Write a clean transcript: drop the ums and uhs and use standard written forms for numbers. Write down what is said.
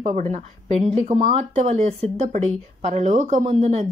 పెండ్లి కుమార్తె వలె సిద్ధపడి పరలోకమందున.